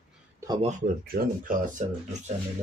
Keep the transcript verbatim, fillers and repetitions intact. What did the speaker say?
Tabak ver canım, kase ver. Dur sen öyle.